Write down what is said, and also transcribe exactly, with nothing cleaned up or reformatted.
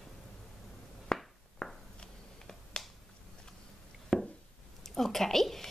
Ok.